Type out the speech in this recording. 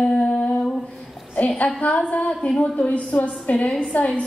A casa ha tenuto il sua speranza, il